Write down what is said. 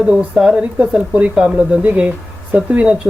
ಅದು ಸಾರರಿಕ್ತ ಸಲ್ಫೂರಿಕ್ ಆಮ್ಲದೊಂದಿಗೆ ಸತುವಿನ.